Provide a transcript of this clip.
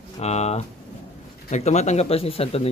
Ah, nagtumatanggap pa si Santo.